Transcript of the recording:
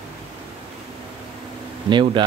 Ini udah.